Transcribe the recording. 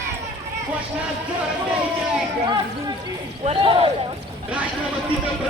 घोषणा जोरात द्यायची आहे. राष्ट्रभक्तीचं.